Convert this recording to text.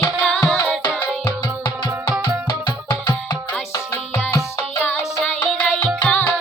যাইও। আসি আসি আশাই রাইখা।